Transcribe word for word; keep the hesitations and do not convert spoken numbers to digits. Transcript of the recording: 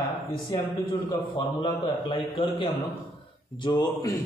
इसी एम्पलीट्यूड का फॉर्मूला को अप्लाई करके हम लोग जो।